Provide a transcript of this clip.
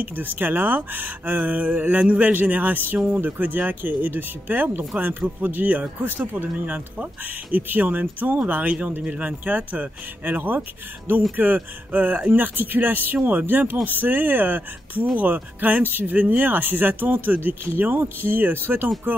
De Scala, la nouvelle génération de Kodiaq et de Superb, donc un produit costaud pour 2023, et puis en même temps on va arriver en 2024 Elroq, donc une articulation bien pensée pour quand même subvenir à ces attentes des clients qui souhaitent encore.